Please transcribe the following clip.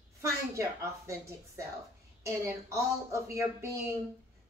Find your authentic self, and in all of your being,